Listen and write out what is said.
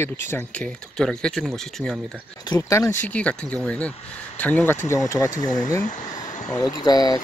놓치지 않게 적절하게 해주는 것이 중요합니다. 두릅 따는 시기 같은 경우에는 작년 같은 경우, 저 같은 경우에는 여기가